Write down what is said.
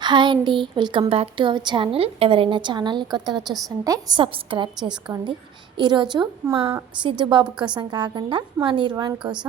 Hi అండి, welcome back to our channel. ఎవరైనా ఛానల్ని కొత్తగా చూస్తుంటే సబ్స్క్రైబ్ చేసుకోండి. ఈరోజు మా సిద్ధుబాబు కోసం కాకుండా మా నిర్వాణ్ కోసం.